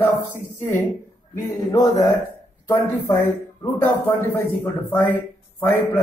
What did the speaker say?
Of 16, we know that 25, root of 25 is equal to 5, 5 plus.